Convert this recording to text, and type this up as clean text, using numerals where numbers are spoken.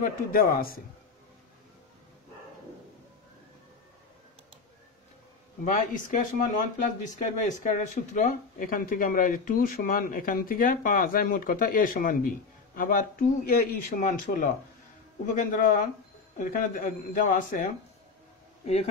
2 দেওয়া আছে, বা স্কয়ার সমান 1 plus B square by স্কয়ারের সূত্র এখান থেকে আমরা 2 সমান এখান থেকে পাওয়া যায় মোট কথা এ সমান বি। আবার 2 এ ই সমান 16, উপকেন্দ্র এখানে দেওয়া আছে। এখানে।